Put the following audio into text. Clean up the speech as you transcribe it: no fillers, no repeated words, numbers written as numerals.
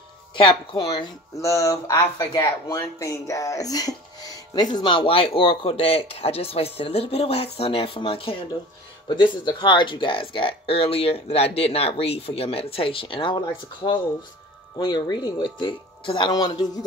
Capricorn, love, I forgot one thing, guys. This is my white oracle deck. I just wasted a little bit of wax on there for my candle. But this is the card you guys got earlier that I did not read for your meditation. And I would like to close on your reading with it because I don't want to do you